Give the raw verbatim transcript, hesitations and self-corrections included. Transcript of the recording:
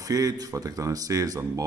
Het, wat ek dan sê is dan.